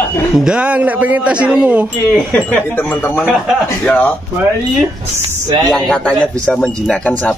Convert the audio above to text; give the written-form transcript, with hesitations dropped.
Ndang nek pengen tes ilmu. Ini teman-teman ya, yang katanya bisa menjinakkan sapi.